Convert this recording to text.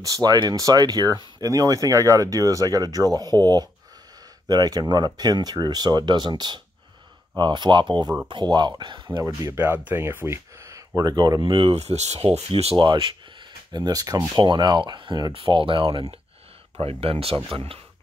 Slide inside here, and the only thing I got to do is I got to drill a hole that I can run a pin through so it doesn't flop over or pull out. And that would be a bad thing if we were to go to move this whole fuselage and this come pulling out, and it would fall down and probably bend something.